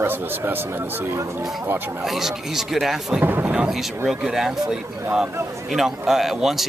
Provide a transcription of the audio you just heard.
Impressive specimen to see when you watch him out. He's a good athlete, you know. He's a real good athlete, and once